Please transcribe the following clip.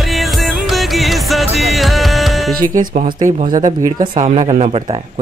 ऋषिकेश पहुंचते ही बहुत ज़्यादा भीड़ का सामना करना पड़ता है।